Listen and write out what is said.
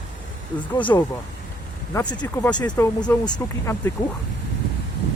Z Gorzowa. Naprzeciwko właśnie jest to Muzeum Sztuki Antyków.